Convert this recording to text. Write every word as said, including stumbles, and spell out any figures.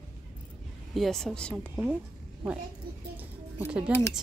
Il y a ça aussi en promo. Ouais. Donc il y a bien les.